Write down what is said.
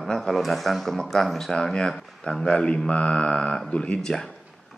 Karena kalau datang ke Mekah misalnya tanggal 5 Dzulhijjah.